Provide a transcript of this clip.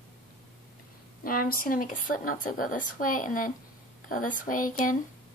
Now I'm just going to make a slip knot, so go this way and then go this way again.